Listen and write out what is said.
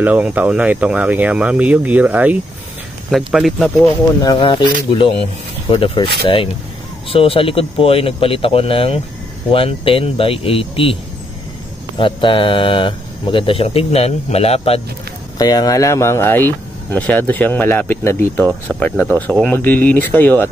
2 taon na itong aking Yamaha Mio Gear ay nagpalit na po ako ng aking gulong for the first time. So sa likod po ay nagpalit ako ng 110 by 80. At maganda siyang tignan, malapad. Kaya nga lamang ay masyado siyang malapit na dito sa part na to. So kung maglilinis kayo at